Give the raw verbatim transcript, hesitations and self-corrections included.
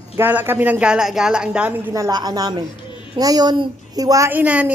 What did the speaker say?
Gala kami ng gala-gala. Ang daming ginalaan namin. Ngayon, hiwain na ni